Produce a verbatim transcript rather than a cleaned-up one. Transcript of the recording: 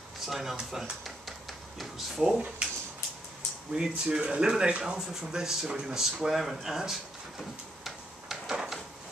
Sine alpha equals four. We need to eliminate alpha from this, so we're going to square and add.